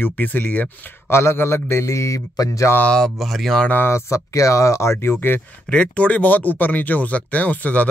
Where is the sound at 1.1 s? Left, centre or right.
Left.